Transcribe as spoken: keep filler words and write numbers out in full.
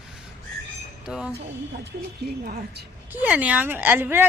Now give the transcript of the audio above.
তো কি গাছগুলো কি গাছ? কি জানি, আমি অ্যালোভেরা।